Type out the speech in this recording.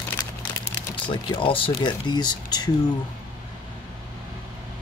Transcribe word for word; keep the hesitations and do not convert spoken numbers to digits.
Looks like you also get these two.